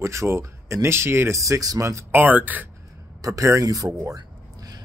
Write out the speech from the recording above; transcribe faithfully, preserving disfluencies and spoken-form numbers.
which will initiate a six-month arc preparing you for war.